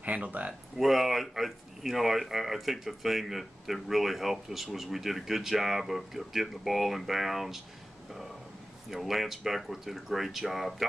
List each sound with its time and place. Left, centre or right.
0.0 s speech: right
0.7 s speech: centre
8.9 s speech: centre